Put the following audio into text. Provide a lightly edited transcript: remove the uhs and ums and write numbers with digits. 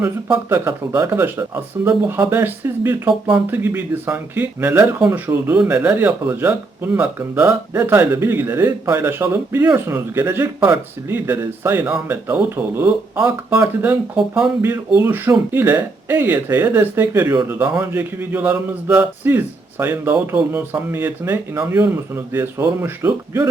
Özüpak da katıldı arkadaşlar. Aslında bu habersiz bir toplantı gibiydi sanki. Neler konuşuldu, neler yapılacak, bunun hakkında detaylı bilgileri paylaşalım. Biliyorsunuz Gelecek Partisi lideri Sayın Ahmet Davutoğlu AK Parti'den kopan bir oluşum ile EYT'ye destek veriyordu. Daha önceki videolarımızda siz Sayın Davutoğlu'nun samimiyetine inanıyor musunuz diye sormuştuk.